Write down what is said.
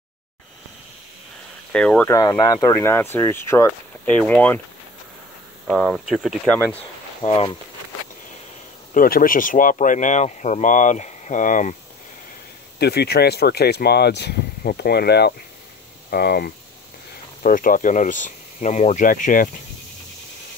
Okay, we're working on a 939 series truck, A1, 250 Cummins. Doing a transmission swap right now, or mod. Did a few transfer case mods. We'll point it out. First off, you'll notice no more jack shaft.